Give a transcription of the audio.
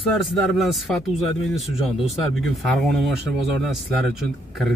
Do'stlar, sizlar bilan Sifat Uz admin Yusufjon. Do'stlar, bugun Farg'ona mashina bozoridan sizlar uchun.